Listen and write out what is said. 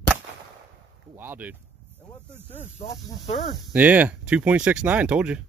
Wow, dude. It went through too. Soft and third. Yeah, 2.69, told you.